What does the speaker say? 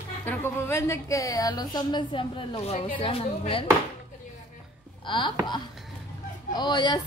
Pero como ven de que a los hombres siempre lo babosean a la mujer. Ah, pa. Oh, ya.